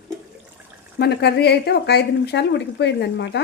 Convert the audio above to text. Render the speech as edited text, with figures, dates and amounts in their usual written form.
మన కర్రీ అయితే ఒక 5 నిమిషాలు ఉడికిపోయిందనమాట.